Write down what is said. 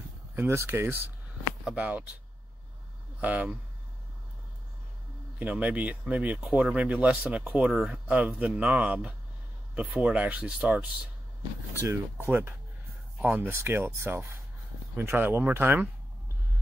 In this case, about maybe a quarter, maybe less than a quarter of the knob before it actually starts to clip on the scale itself. Let me try that one more time.